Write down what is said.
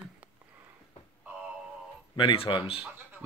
Many times.